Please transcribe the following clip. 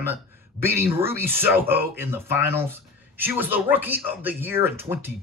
Beating Ruby Soho in the finals. She was the Rookie of the Year in